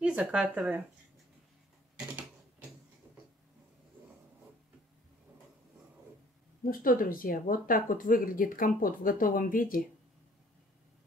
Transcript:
И закатываем. Ну что, друзья, вот так вот выглядит компот в готовом виде.